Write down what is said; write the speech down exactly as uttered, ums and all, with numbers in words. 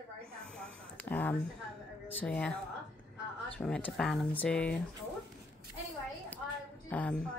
Um, so yeah, so we went to Banham Zoo. Um,